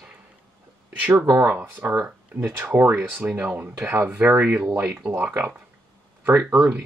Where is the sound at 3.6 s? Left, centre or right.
Right.